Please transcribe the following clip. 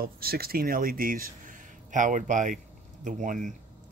16 LEDs powered by the one